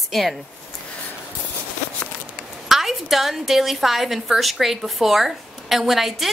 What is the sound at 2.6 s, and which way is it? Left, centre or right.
A woman's voice, centre.